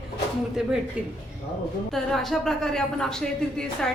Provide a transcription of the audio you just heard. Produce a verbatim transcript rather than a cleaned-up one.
मूर्ती भेटतील. तर अशा प्रकारे आपण अक्षय तृतीयेसाठी.